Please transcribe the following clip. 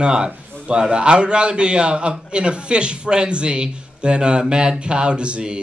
Not. But I would rather be in a fish frenzy than a mad cow disease.